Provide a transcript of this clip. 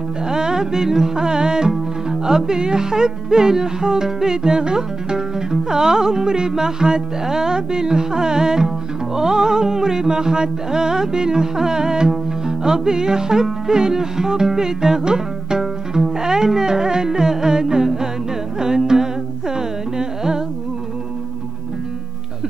هتقابل حد بيحب الحب ده هو. عمري ما هتقابل حد، عمري ما هتقابل حد بيحب الحب ده هو. أنا أنا أنا أنا أنا أنا أهو.